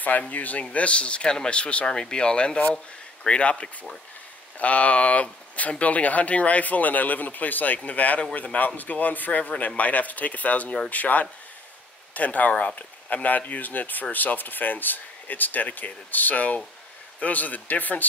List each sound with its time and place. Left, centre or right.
0.3 s speech: left